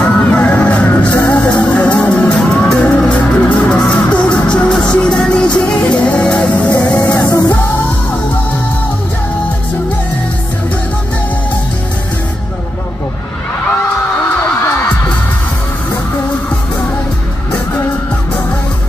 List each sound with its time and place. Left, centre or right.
0.0 s music: centre